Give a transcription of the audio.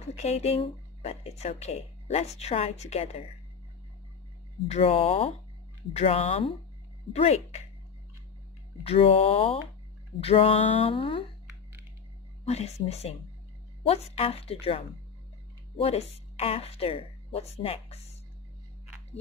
Complicating, but it's okay. Let's try together. Draw, drum, break. Draw, drum. What is missing? What's after drum? What is after? What's next?